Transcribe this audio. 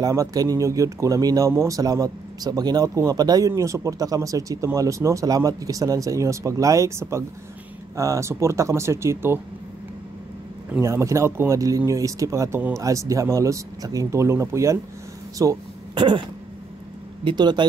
Salamat kay ninyo gyud kung naminaw mo. Salamat sa maghinaot ko nga padayon niyo suporta ka Master Chito, mga lods, no. Salamat gyud kay tanan sa inyo sa pag-like, sa pag suporta ka Master Chito. Nga maghinaot ko nga dili niyo skip ang atong ads diha, mga lods. Laking tulong na po yan. So dito na tayo.